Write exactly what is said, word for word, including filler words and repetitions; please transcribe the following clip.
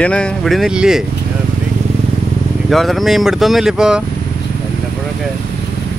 ഇവിടെ നിന്നില്ലേ ജോർജേട്ടൻ? മീൻ പിടുത്തൊന്നുമില്ല ഇപ്പൊ? വല്ലപ്പോഴൊക്കെ.